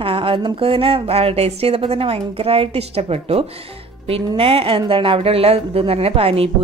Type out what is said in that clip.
നമുക്കിങ്ങനെ ടേസ്റ്റ് ചെയ്തപ്പോൾ തന്നെ ഭയങ്കരമായിട്ട് ഇഷ്ടപ്പെട്ടു. പിന്നെ എന്താണ് അവിടെയുള്ള ഇതെന്ന് പറഞ്ഞാൽ പാനിപൂരി.